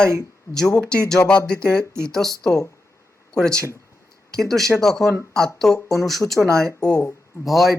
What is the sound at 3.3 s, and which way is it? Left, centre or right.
Speech, centre.